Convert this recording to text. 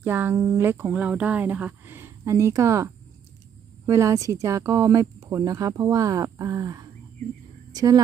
ยางเล็กของเราได้นะคะ อันนี้ก็ เวลาฉีดยาก็ไม่ผลนะคะ เพราะว่า เชื้อรา